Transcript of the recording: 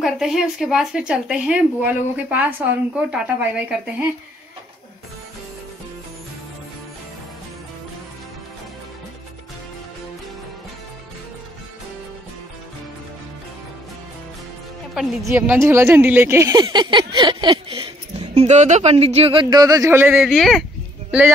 करते हैं, उसके बाद फिर चलते हैं बुआ लोगों के पास और उनको tata bye bye करते हैं। पंडित जी अपना झोला झंडी लेके दो दो पंडित जी को दो दो झोले दे दिए, ले।